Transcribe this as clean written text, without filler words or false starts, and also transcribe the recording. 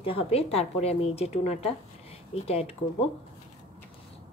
হবে। তারপরে আমি এই যে টুনাটা এইটা অ্যাড করব।